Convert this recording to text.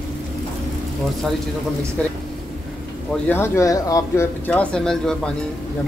और सारी चीज़ों को मिक्स करें। और यहाँ जो है आप जो है 50 ml जो है पानी या।